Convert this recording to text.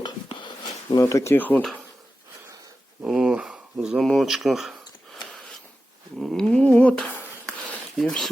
На таких от замочках. Ну от, і все.